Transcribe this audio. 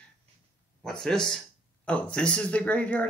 What's this? Oh, this is the graveyard?